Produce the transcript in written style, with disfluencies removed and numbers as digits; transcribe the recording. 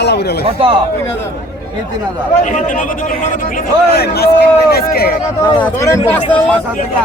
কত? কি 3000? ওই মাছ কিনবেন আজকে? 5000।